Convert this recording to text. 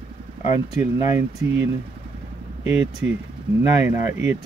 until 1989 or 80.